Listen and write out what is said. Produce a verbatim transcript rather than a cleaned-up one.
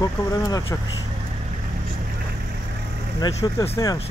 Koliko vremena čekaš? Neću te snimam.